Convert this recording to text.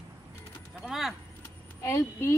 Ako ma. LB.